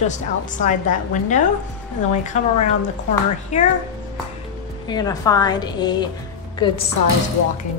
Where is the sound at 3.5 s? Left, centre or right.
Left.